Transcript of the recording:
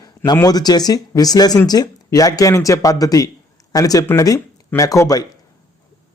నమోదు చేసి విశ్లేషించి వ్యాఖ్యానించే పద్ధతి అని చెప్పినది మెకోబై.